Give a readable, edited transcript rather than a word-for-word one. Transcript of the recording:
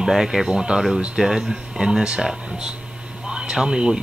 Back, everyone thought it was dead, and this happens. Tell me what